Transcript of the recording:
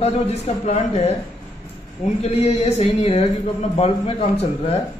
जो जिसका प्लांट है उनके लिए ये सही नहीं रहेगा, क्योंकि अपना बल्क में काम चल रहा है।